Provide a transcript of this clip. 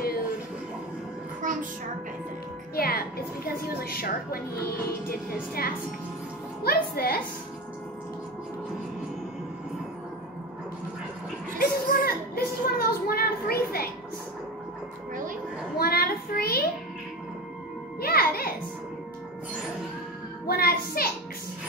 Chrome Shark, I think. Yeah, it's because he was a shark when he did his task. What is this? This is one of those 1 out of 3 things. Really? 1 out of 3? Yeah, it is. 1 out of 6.